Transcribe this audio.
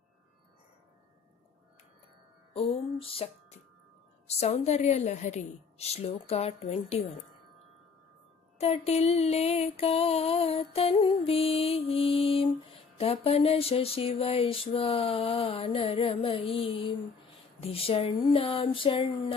Om Shakti. Soundarya Lahari, Shloka 21. Tatilleka tanveem tapana shashi vaishwanaramayeem ಧಿಷಣ್ಣಾಂ.